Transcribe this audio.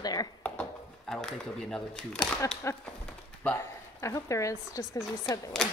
There. I don't think there'll be another two. But I hope there is, just because you said there was.